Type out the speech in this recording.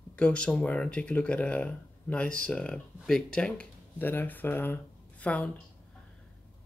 Go somewhere and take a look at a nice big tank that I've found.